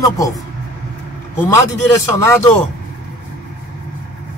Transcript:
Meu povo. Rumado e direcionado.